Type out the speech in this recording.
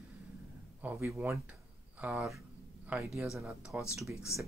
Or we want our ideas and our thoughts to be accepted.